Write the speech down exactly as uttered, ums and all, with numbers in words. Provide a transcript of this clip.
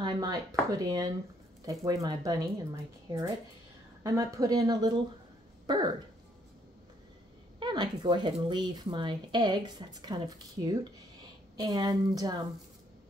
I might put in, take away my bunny and my carrot, I might put in a little bird. And I could go ahead and leave my eggs. That's kind of cute. And um,